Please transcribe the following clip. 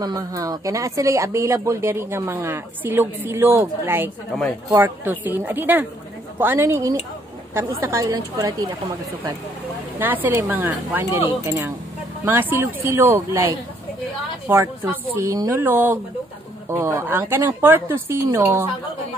Mamahaw. Kaya naa sila available diri nga mga silog-silog like Kamay. Pork tocino. Adi na. Kung ano ni ini tamis na kayo lang tsokolate ako magasukad. Naa sila mga kuan diri kanang mga silog-silog like pork tocinolog o ang kanang pork tocino.